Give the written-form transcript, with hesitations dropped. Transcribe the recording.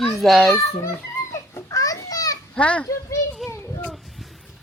Güzelsin. Anne. Ha? Köpeği geliyor.